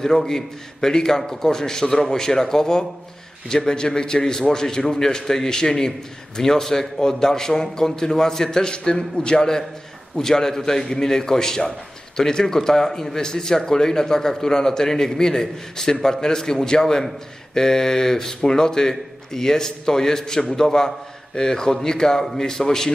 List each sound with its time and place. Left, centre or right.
0.0 s a man's voice: centre